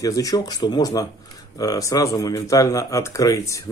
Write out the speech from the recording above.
Язычок, что можно сразу моментально открыть.